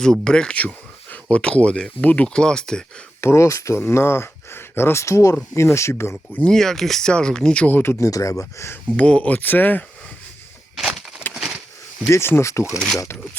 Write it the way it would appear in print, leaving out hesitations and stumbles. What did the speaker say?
Брекчу, отходи буду класти просто на раствор і на щебенку. Ніяких стяжок, нічого тут не треба. Бо оце вічна штука, ребята.